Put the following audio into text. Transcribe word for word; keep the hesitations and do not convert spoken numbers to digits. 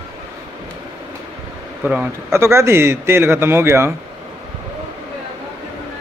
परांठे। तो कहती तेल खत्म हो गया।